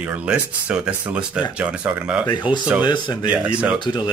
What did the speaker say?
Your lists. So that's the list that John is talking about. They host a list and they email to the list.